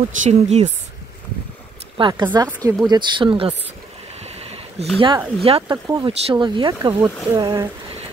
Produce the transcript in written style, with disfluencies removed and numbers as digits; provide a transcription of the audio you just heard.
Чингиз. По-казахски будет Шыңғыс. Я такого человека вот.